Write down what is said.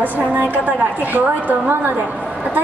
知らない方が結構多いと思うので、私